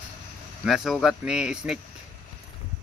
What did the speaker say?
Nasugat ni Snake.